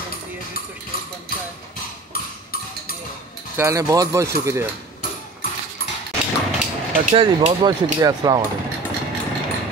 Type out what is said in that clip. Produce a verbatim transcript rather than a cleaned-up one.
बनती है, जिसका शेप बनता है। चलें, बहुत बहुत शुक्रिया। अच्छा जी, बहुत बहुत शुक्रिया। अस्सलाम वालेकुम।